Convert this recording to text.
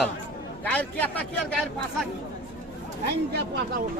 গায়ের কেতা কি আর গায়ের পাশা কি? পাশা।